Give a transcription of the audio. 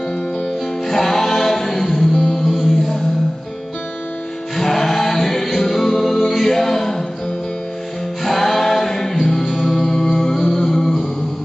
Hallelujah. Hallelujah. Hallelujah.